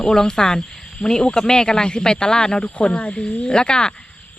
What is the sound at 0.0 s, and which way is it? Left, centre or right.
Speech, centre.